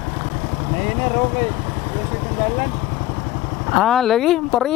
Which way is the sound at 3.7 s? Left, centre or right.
Centre.